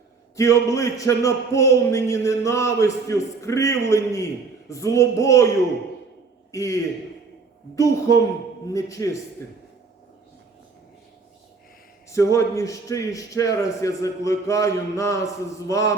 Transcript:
Ті обличчя наповнені ненавистю, скривлені злобою і духом нечистим. Сьогодні ще і ще раз я закликаю нас з вами.